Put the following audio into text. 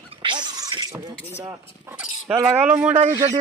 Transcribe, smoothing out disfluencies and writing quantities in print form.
क्या लगा लो मुंडा की चड्डी।